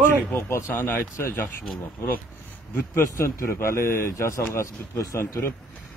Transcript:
Болуп калса, аны айтса жакшы болмок. Бирок бүтпөстөн туруп, али жасалгасы бүтпөстөн туруп.